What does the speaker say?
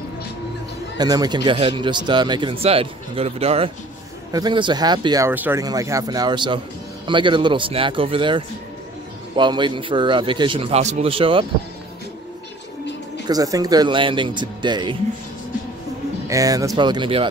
And then we can go ahead and just make it inside and go to Vdara. I think there's a happy hour starting in like half an hour, so I might get a little snack over there while I'm waiting for Vacation Impossible to show up. Because I think they're landing today. And that's probably going to be about